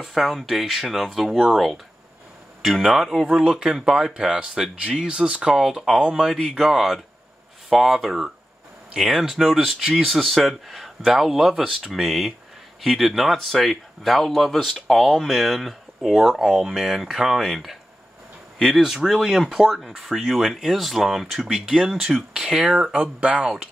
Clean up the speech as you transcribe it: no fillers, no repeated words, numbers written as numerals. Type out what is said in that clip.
Foundation of the world. Do not overlook and bypass that Jesus called Almighty God Father. And notice Jesus said, "Thou lovest me." He did not say, "Thou lovest all men or all mankind." It is really important for you in Islam to begin to care about